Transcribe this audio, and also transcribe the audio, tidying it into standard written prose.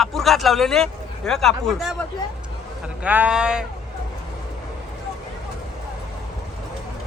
कापूर घात लावले ने हे कापूर. अरे काय.